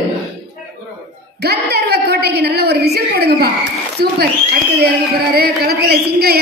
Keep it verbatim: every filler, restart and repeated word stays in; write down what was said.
கந்தர்வ கோட்டைக்கு நல்ல ஒரு விசில் போடுங்கப்பா. சூப்பர். அடுத்தது இறங்க போறாரு களத்துல சிங்கம்.